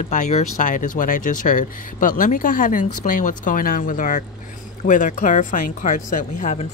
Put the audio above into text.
By your side is what I just heard. But let me go ahead and explain what's going on with our clarifying cards that we have in